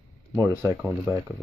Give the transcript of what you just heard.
motorcycle on the back of it.